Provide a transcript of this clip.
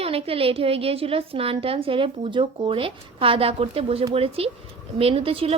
অনেকটা লেট হয়ে গিয়েছিল, স্নান টান সেরে পুজো করে খাওয়া দাওয়া করতে বসে পড়েছি। মেনুতে ছিল।